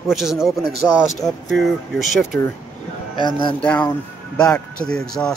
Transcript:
which is an open exhaust up through your shifter and then down back to the exhaust.